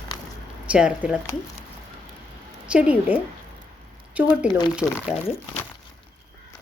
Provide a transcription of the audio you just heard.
ചേർത്തിളക്കി ചെടിയുടെ ചുവട്ടിൽ ഒഴിച്ചു കൊടുത്താൽ.